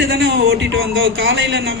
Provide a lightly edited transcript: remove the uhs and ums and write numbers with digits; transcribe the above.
தானே ஓட்டிட்டு வந்தோம். காலையில நம்ம.